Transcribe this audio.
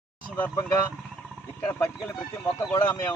సందర్భంగా ఇక్కడ పట్టుకెళ్ళిన ప్రతి మొక్క కూడా మేము.